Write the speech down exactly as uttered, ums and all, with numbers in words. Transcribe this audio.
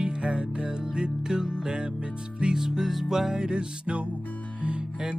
Had a little lamb, its fleece was white as snow. And